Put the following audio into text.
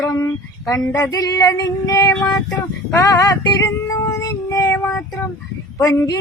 കണ്ടതില്ല നിന്നെ മാത്രം, കാത്തിരുന്നു നിന്നെ മാത്രം. പൊൻകി.